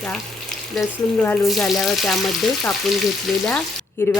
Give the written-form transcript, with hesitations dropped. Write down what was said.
लसूण घालून झाल्यावर त्यामध्ये कापून घेतलेल्या हिरव्या.